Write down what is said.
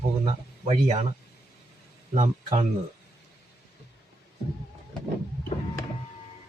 പോകുന്ന വഴിയാണ് നാം കാണുന്നത്.